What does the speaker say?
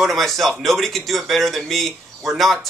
It myself. Nobody could do it better than me. We're not.